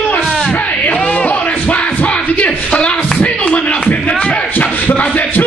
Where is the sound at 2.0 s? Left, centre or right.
Left; by 3.2 s centre.